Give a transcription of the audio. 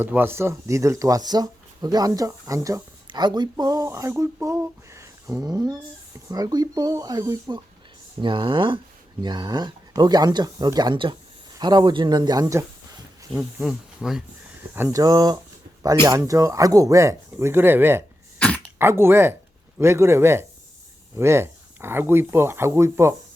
너도 왔어? 니들도 왔어? 여기 앉아, 앉아. 아이고 이뻐, 아이고 이뻐. 아이고 이뻐, 아이고 이뻐. 냐, 냐. 여기 앉아, 여기 앉아. 할아버지 있는데 앉아. 응, 응. 아이, 앉아. 빨리 앉아. 아이고 왜? 왜 그래, 왜? 아이고 왜? 왜 그래, 왜? 왜? 아이고 이뻐, 아이고 이뻐.